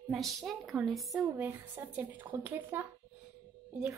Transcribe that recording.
Ma chienne, quand elle laisse ça ouvert, ça, il n'y a plus de croquettes là. Et des